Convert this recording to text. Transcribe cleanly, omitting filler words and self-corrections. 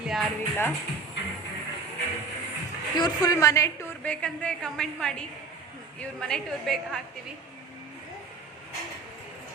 ಯಾರು ಇಲ್ಲ. ಇವ್ರ ಫುಲ್ ಮನೆ ಟೂರ್ ಬೇಕಂದ್ರೆ ಕಮೆಂಟ್ ಮಾಡಿ. ಇವ್ರ ಮನೆ ಟೂರ್ ಬೇಕು ಹಾಕ್ತೀವಿ.